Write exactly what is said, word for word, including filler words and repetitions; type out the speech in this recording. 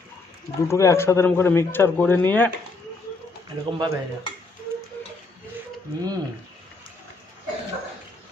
দুটোকে একসাথে এরকম করে মিক্সচার করে নিয়ে এরকমভাবে, হুম।